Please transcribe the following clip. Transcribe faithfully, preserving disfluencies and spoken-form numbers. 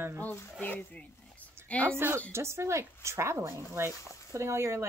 All very, very nice. And also, just for like traveling, like putting all your like